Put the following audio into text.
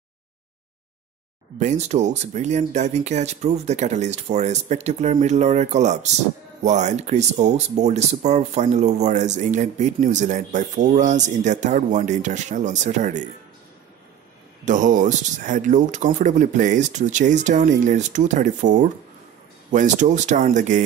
Ben Stokes' brilliant diving catch proved the catalyst for a spectacular middle-order collapse, while Chris Woakes bowled a superb final over as England beat New Zealand by 4 runs in their third one-day international on Saturday. The hosts had looked comfortably placed to chase down England's 234 when Stokes turned the game.